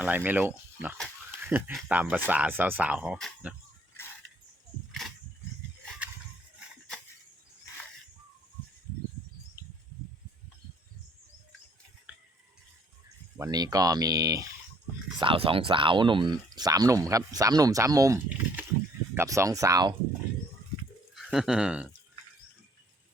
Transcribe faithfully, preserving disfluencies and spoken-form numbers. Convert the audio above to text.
อะไรไม่รู้เนาะ ตามภาษาสาวๆเขาเนาะ วันนี้ก็มี สาวสองสาวหนุ่มสามหนุ่มครับสามหนุ่มสามมุม กับสองสาว